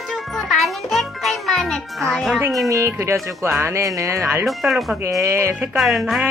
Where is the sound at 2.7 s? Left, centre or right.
Right.